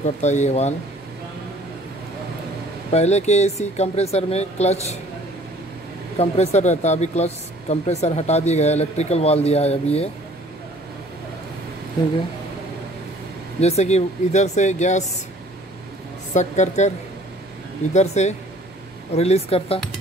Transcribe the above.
करता है ये वाल। पहले के एसी कंप्रेसर में क्लच कंप्रेसर रहता, अभी क्लच कंप्रेसर हटा दिया गया, इलेक्ट्रिकल वाल दिया है अभी ये, ठीक है। जैसे कि इधर से गैस सक कर कर इधर से रिलीज़ करता।